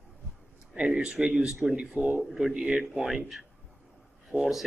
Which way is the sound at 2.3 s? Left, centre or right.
Centre.